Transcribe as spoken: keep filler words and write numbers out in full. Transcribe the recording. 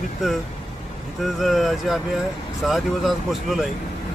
निमित्त इथं ज- जे आम्ही सहा दिवस आज बसलेलो आहे.